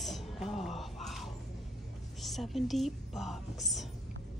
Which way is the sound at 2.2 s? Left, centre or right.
Centre.